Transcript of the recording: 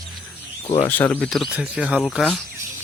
কুয়াশার ভিতর থেকে হালকা।